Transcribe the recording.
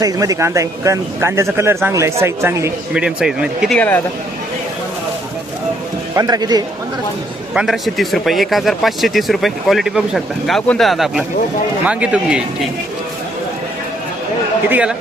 साईजमध्ये कांदा आहे. कांद्याचा कलर चांगला आहे, साईज चांगली, मीडियम साईजमध्ये. किती गेला आता? 15 किती? 1530 रुपये, 1530 रुपये. क्वालिटी बघू शकता. गाव कोणतं दादा आपलं? मागे तुंगी. ठीक. किती गेला?